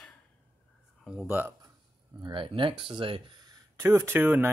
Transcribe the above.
Hold up. All right, next is a 2 of 2 in